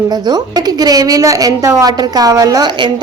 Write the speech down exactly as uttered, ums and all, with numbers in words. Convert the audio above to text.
ఉండదు. మనకి గ్రేవీలో ఎంత వాటర్ కావాలో, ఎంత.